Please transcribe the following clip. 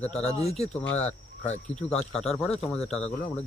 টাকা দিয়েছি, তোমরা কিছু গাছ কাটার পরে তোমাদের টাকাগুলো আমরা।